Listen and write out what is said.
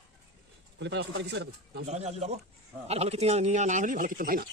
আর ভালো কীর্তন নিয়ে না হলে ভালো কীর্তন হয় না।